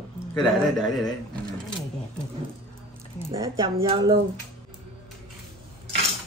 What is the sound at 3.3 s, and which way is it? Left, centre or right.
Speech, centre.